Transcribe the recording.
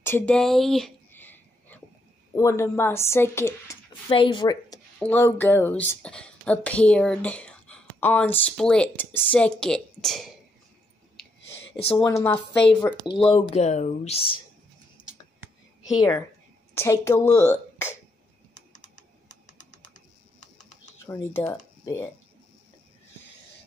Today, one of my second favorite logos appeared on Split Second. It's one of my favorite logos. Here, take a look. Turn it up a bit.